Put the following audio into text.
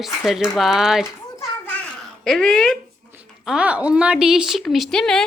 Sarı var. Evet. Aa, onlar değişikmiş değil mi?